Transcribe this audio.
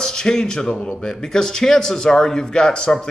Change it a little bit, because chances are you've got something.